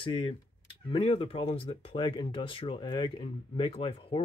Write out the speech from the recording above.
See, many of the problems that plague industrial ag and make life horrible.